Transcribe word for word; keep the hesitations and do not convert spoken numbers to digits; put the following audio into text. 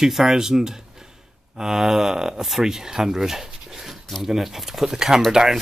two thousand three hundred. I'm gonna have to put the camera down.